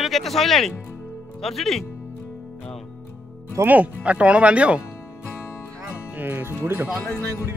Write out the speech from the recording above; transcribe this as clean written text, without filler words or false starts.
କେତେ ସରିଲାଣି ସବସିଡି? ଥମୁ ଆ ଟଣ ବାନ୍ଧି ହବ ଗୁଡ଼ି।